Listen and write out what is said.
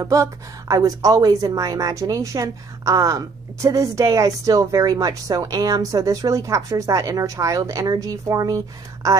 A book. I was always in my imagination. To this day, I still very much so am. So this really captures that inner child energy for me.